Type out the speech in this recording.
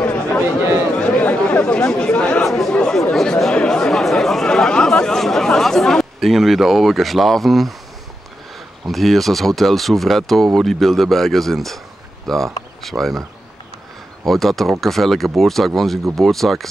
Irgendwie da oben geschlafen. Und hier ist das Hotel Suvereto, wo die Bilderberge sind. Da, Schweine. Heute hat der Rockefeller Geburtstag, wollen Sie Geburtstag.